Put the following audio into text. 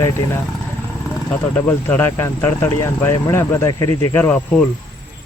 વેરાયટીના. આ તો ડબલ ધડાકા ને તડતડિયા ને ભાઈ મળ્યા બધા ખરીદી કરવા ફૂલ.